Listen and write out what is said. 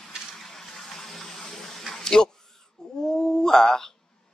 Yo. Wah.